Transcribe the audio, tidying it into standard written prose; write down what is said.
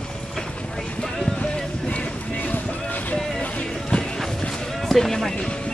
Sydney, I'm right here.